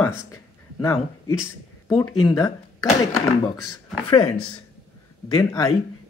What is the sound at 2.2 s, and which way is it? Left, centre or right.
Speech, centre.